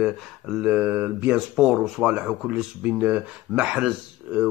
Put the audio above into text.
ال beIN Sports وصوالح وكلش بين محرز.